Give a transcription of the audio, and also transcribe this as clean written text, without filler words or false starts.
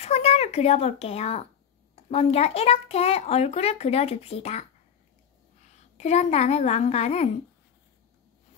소녀를 그려볼게요. 먼저 이렇게 얼굴을 그려줍시다. 그런 다음에 왕관은